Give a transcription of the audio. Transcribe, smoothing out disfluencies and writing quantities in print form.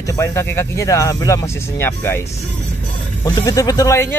Cobain kaki-kakinya dan alhamdulillah masih senyap guys. Untuk fitur-fitur lainnya